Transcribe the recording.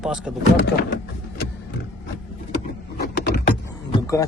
Паска, дукатка. Дукат.